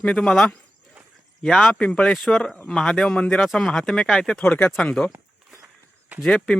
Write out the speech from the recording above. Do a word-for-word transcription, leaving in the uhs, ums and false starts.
मी तुम्हाला या पिंपळेश्वर महादेव मंदिराचं महात्म्य काय ते थोडक्यात सांगतो. जे पिं.